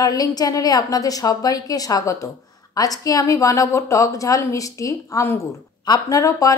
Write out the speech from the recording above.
Darling চ্যানেলে আপনাদের সবাইকে স্বাগত। আজকে আমি বানাবো টক ঝাল মিষ্টি আমগুড়। আপনারাও পারবেন।